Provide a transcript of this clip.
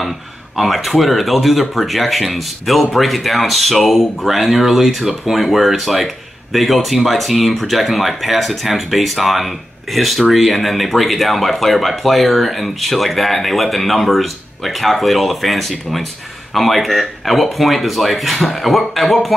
On like Twitter, they'll do their projections. They'll break it down so granularly to the point where it's like they go team by team, projecting like pass attempts based on history, and then they break it down by player by player and shit like that, and they let the numbers like calculate all the fantasy points. I'm like, at what point does like at what point